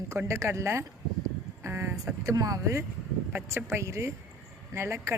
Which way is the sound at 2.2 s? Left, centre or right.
Right.